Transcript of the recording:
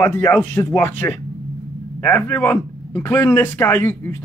else should watch it. Everyone, including this guy who's